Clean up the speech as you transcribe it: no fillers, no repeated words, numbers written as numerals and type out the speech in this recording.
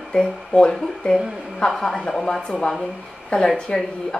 Te pawl hulh te kha kha a hlauhawm a, chuvangin colour theory hi a.